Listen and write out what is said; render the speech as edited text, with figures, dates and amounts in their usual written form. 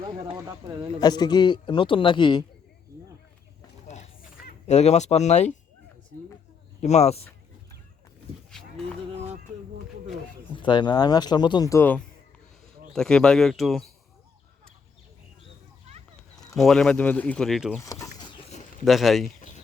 আজকে কি নতুন নাকি? এর আগে মাছ পান নাই? কি মাছ? তাই না? আমি আসলাম নতুন তো, তাকে বাইকে একটু মোবাইলের মাধ্যমে ই করি, একটু দেখাই।